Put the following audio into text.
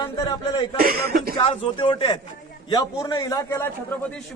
नंतर आपल्याला एका एक लागून चार जोते ओटे आहेत. या पूर्ण इलाक्याला छत्रपती.